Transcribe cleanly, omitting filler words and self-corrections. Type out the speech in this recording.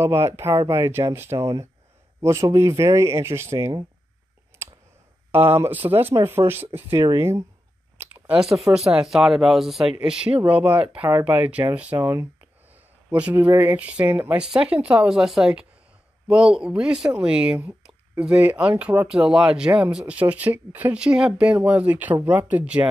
Robot powered by a gemstone, which will be very interesting. So that's my first theory. That's the first thing I thought about, is it's like, is she a robot powered by a gemstone? Which would be very interesting. My second thought was less like, well, recently they uncorrupted a lot of gems, so could she have been one of the corrupted gems?